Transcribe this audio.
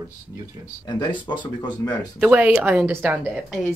Nutrients. And that is possible because of the meristems. The way I understand it is